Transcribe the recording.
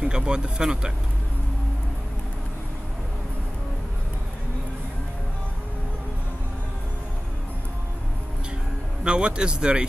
About the phenotype. Now, what is the race?